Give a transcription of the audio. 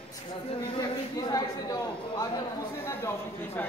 पिछली साइड से जाओ, आगे पीछे ना जाओ, पिछली साइड।